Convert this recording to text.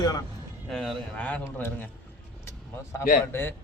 இருங்க, நான் சொல்கிறேன் இருங்க. முதல்ல சாப்பாடு.